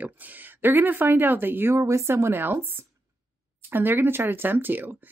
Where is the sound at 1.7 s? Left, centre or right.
Right.